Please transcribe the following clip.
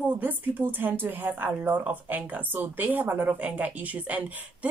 These people tend to have a lot of anger. So they have a lot of anger issues, and